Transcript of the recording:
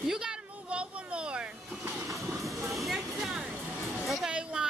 You gotta move over more. Next time. Okay, one.